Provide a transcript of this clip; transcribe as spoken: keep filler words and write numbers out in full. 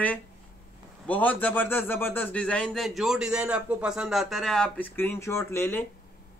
है। बहुत जबरदस्त जबरदस्त डिजाइन है। जो डिजाइन आपको पसंद आता रहे आप स्क्रीनशॉट ले लें।